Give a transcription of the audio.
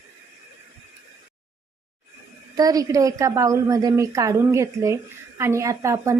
तर इकडे एका बाउलमध्ये मी काढून घेतले आणि आता आपण.